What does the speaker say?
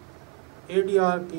ADR की।